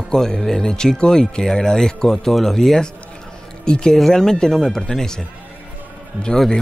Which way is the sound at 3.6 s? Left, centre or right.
Left.